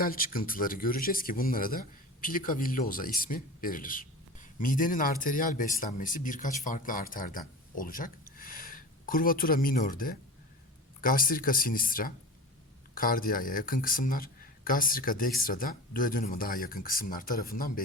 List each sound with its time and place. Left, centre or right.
0.0 s speech: left